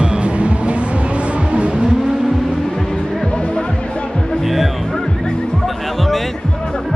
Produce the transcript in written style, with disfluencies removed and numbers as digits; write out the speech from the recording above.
Damn. The element.